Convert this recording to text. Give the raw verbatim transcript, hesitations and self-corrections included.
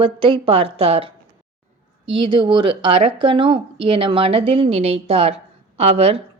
உருவத்தைப் பார்த்தார். இது ஒரு அரக்கனோ என மனதில் நினைத்தார். அவர்.